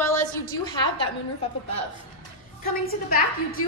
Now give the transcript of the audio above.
Well as you do have that moonroof up above. Coming to the back, you do